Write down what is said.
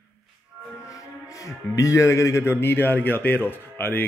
Perros.